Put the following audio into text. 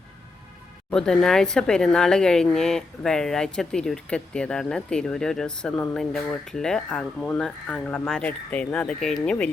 ബുധനാഴ്ച പെരുന്നാൾ കഴിഞ്ഞ് വ്യാഴാഴ്ച തിരൂർക്ക് എത്തിയതാണ്. തിരൂർ ഒരു ദിവസം നിന്ന് എന്റെ വീട്ടിൽ മൂന്ന് ആങ്ങളമാരെടുത്തായിരുന്നു. അത് കഴിഞ്ഞ്.